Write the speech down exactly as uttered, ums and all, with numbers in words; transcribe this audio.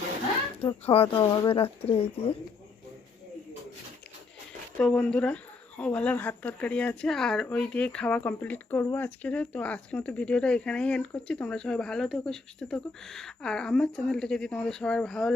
তো খাওয়া দাওয়া হবে রাত্রে এই দিয়ে। তো বন্ধুরা, ওবেলা ভাত তরকারি আছে, আর ওই দিয়ে খাওয়া কমপ্লিট করবো আজকের। তো আজকের মতো ভিডিওটা এখানেই এন্ড করছি। তোমরা সবাই ভালো থেকো, সুস্থ থেকো। আর আমার চ্যানেলটা যদি তোমাদের সবার ভালো।